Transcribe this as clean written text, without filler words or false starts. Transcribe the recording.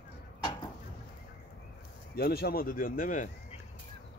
Yanışamadı diyorsun değil mi?